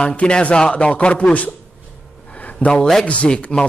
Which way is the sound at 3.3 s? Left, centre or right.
Left.